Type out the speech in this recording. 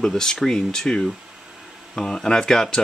The screen too, and I've got